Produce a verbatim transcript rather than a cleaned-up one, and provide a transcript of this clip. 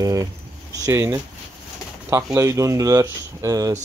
Şeyini taklayı döndüler. E,